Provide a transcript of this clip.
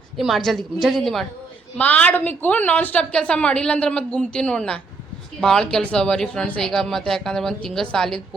ನೀ ಮಾಡಿ, ಜಲ್ದಿ ಜಲ್ದಿ ಜಲ್ದಿ ಮಾಡು ಮಾಡು ಮಿಕ್ಕು. ನಾನ್ ಸ್ಟಾಪ್ ಕೆಲಸ ಮಾಡಿಲ್ಲ ಅಂದ್ರೆ ಮತ್ತೆ ಗುಮ್ತಿ ನೋಡ್ ನಾ. ಭಾಳ ಕೆಲಸ ಅವ ರೀ ಫ್ರೆಂಡ್ಸ್ ಈಗ. ಮತ್ತೆ ಯಾಕಂದ್ರೆ ಒಂದು ತಿಂಗಳು ಸಾಲಿದ.